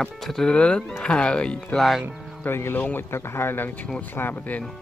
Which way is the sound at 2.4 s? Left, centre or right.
Left.